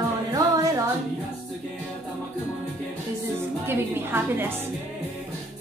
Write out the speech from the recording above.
On and on and on. This is giving me happiness.